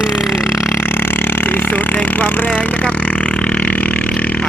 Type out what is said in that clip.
ที่สุดแห่งความแรงนะครับ